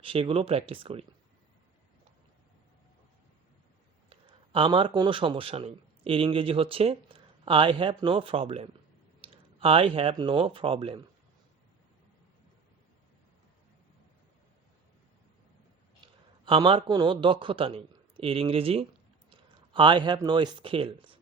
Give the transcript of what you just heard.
সেগুলো প্র্যাকটিস করি। আমার কোনো সমস্যা নেই, এর ইংরেজি হচ্ছে I have no problem. I have no problem. আমার কোনো দক্ষতা নেই, এর ইংরেজি I have no skill.